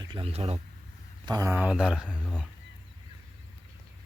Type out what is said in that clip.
એટલે આમ થોડોક પાણા વધારે છે. જો.